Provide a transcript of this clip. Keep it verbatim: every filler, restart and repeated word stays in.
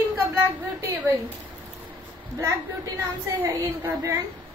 इनका black beauty है भाई, ब्लैक ब्यूटी नाम से है ये इनका ब्रांड।